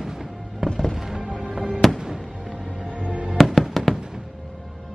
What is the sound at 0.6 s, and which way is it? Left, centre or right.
Music, right.